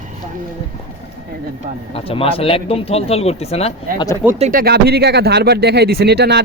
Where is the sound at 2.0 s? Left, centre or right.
Left.